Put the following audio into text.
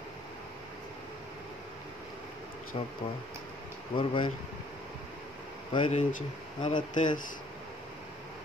صبا برو بایر، بایر اینجی. حالا تیز.